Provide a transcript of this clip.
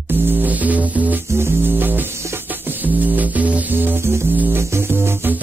(no speech)